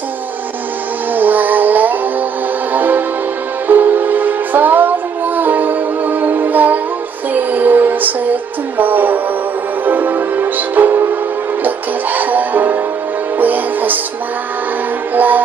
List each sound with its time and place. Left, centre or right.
1.1 s music: right
15.1 s music: right